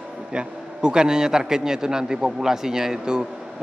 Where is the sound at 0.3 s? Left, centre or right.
Centre.